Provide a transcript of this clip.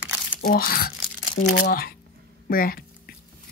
Oh, bruh.